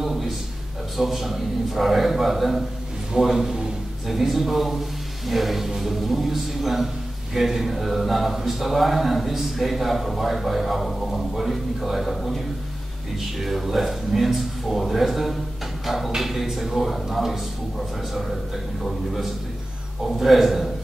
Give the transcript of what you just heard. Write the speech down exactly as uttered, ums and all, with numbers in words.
With absorption in infrared, but then it's going to the visible, nearly to the blue, you see, when getting uh, nanocrystalline, and this data provided by our common colleague Nikolai Kapunik, which uh, left Minsk for Dresden a couple decades ago and now is full professor at Technical University of Dresden.